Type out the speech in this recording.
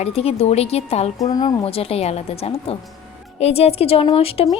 বাড়ি থেকে দৌড়ে গিয়ে তাল কুড়ানোর মজাটাই আলাদা, জানো তো। এই যে আজকে জন্মাষ্টমী,